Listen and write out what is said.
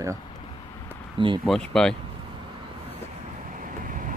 Ja niin poispäin.